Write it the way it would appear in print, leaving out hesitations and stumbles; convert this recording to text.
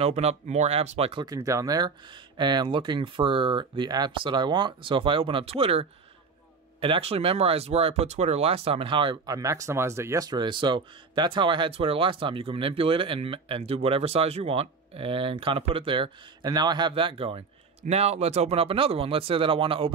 Open up more apps by clicking down there and looking for the apps that I want. So if I open up Twitter, it actually memorized where I put Twitter last time and how I maximized it yesterday. So that's how I had Twitter last time. You can manipulate it and do whatever size you want and kind of put it there. And now I have that going. Now let's open up another one. Let's say that I want to open